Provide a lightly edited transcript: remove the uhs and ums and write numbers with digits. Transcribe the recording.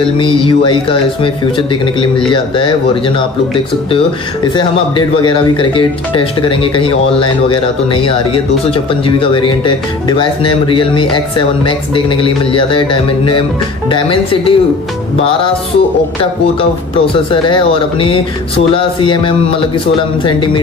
Realme UI का इसमें future देखने के लिए मिल जाता है। वर्जन आप लोग देख सकते हो। इसे हम अपडेट वगैरह भी करके टेस्ट करेंगे, कहीं ऑनलाइन वगैरह तो नहीं आ रही है। 256 GB का वेरिएंट है। Device name Realme X7 Max देखने के लिए मिल जाता है। Dimensity 1200 octa core का प्रोसेसर है और अपनी 16 cm मतलब कि 16 सेंटीमीटर।